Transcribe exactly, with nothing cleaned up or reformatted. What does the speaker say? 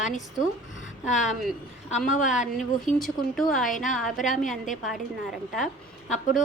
ధ్యానిస్తూ అమ్మవారిని ఊహించుకుంటూ ఆయన అభిరామి అందే పాడినారంట. అప్పుడు.